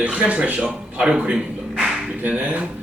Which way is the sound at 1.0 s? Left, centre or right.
Centre.